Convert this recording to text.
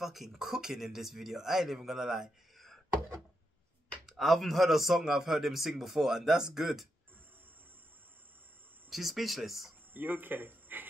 Fucking cooking in this video. I ain't even gonna lie. I haven't heard a song I've heard him sing before, and that's good. She's speechless. You okay?